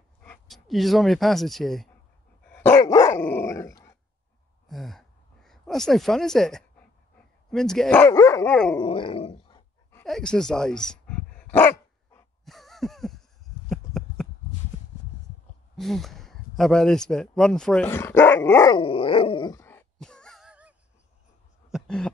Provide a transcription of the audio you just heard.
You just want me to pass it to you? Well, that's no fun, is it? I'm meant to get exercise. How about this bit? Run for it.